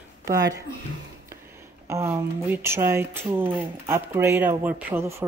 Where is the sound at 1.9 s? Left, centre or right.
Centre.